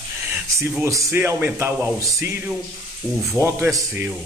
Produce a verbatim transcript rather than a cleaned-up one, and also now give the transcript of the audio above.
Se você aumentar o auxílio, o voto é seu.